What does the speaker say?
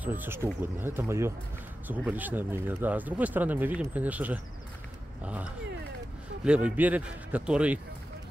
Строить все что угодно. Это мое сугубо личное мнение. Да. А с другой стороны, мы видим, конечно же, левый берег, который